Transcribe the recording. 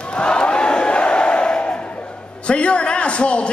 So you're an asshole,